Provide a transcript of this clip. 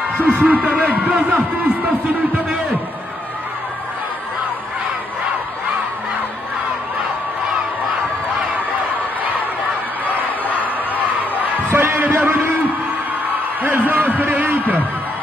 Chouchoute avec deux artistes en simultané. Soyez les bienvenus, Elsa, Frédéric.